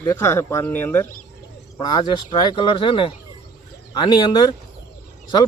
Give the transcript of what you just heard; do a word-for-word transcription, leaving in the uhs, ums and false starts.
દેખાશે પાનની અંદર, પણ આ જે સ્ટ્રાઈ કલર છે ને, આની અંદર.